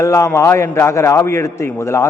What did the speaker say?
எல்லாம் ஆ என்ற அகர ஆவி எழுத்தை முதலாக.